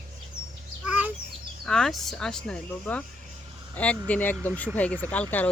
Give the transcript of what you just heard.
আঁশ আঁশ নাই বাবা, একদিন একদম শুকাই গেছে, কালকে আর।